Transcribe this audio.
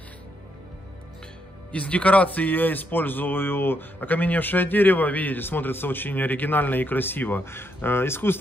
Из декорации я использую окаменевшее дерево. Видите, смотрится очень оригинально и красиво.